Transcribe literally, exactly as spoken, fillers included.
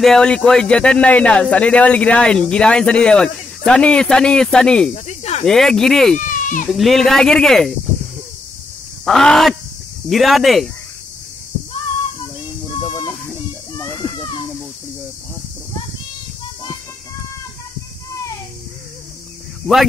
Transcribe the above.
देओल की कोई इज्जत नहीं ना। सनी देओल गिराइन गिराइन सनी देओल सनी सनी सनी ए गिरी लील गाय गिर गए आठ गिरा दे। मुर्गा बना। वह।